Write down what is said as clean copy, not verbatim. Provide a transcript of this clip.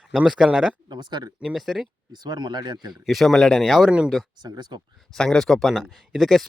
ನಮಸ್ಕಾರ ಅಣ್ಣಾರ. ನಮಸ್ಕಾರ ರೀ. ನಿಮ್ಮ ಹೆಸರು? ಈಶ್ವರ್ ಮಲ್ಲಾಡಿ ಅಂತ ಹೇಳ್ರಿ. ವಿಶ್ವ ಮಲ್ಯಾಡನ. ಯಾವ್ರು ನಿಮ್ಮದು? ಸಂಗ್ರೇಸ್ಕೊಪ್ಪ. ಸಂಗ್ರೇಸ್ಕೊಪ್ಪನ. ಇದಕ್ಕೆ.